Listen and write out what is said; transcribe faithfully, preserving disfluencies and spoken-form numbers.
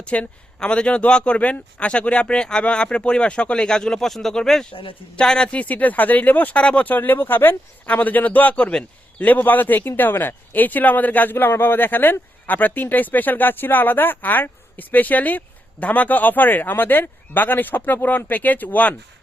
পাচ্ছেন। আমাদের জন্য দোয়া করবেন। আশা করি আপনি এবং আপনার পরিবার সকলে এই গাছগুলো পছন্দ করবে। China three seedless হাজারি লেবু, সারা বছর লেবু খাবেন, আমাদের জন্য দোয়া করবেন। লেবু বাজার থেকে কিনতে হবে না। এই ছিল আমাদের গাছগুলো, আমার বাবা দেখালেন। আপনার তিনটা স্পেশাল গাছ ছিল আলাদা, আর স্পেশালি ধামাকা অফারের আমাদের বাগানের স্বপ্ন পূরণ প্যাকেজ ওয়ান।